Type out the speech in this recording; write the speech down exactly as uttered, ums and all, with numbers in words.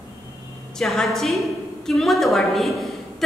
चहाची किंमत वाढली.